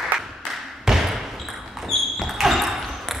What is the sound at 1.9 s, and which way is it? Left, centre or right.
Basketball bounce, centre.